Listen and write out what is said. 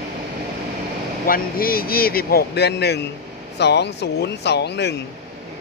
วันที่ 26 เดือน 1 2021